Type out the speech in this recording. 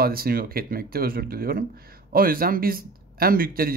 İfadesini yok etmekte, özür diliyorum. O yüzden biz en büyük